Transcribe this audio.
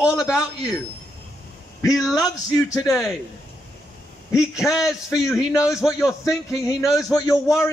All about you. He loves you today. He cares for you. He knows what you're thinking. He knows what you're worrying.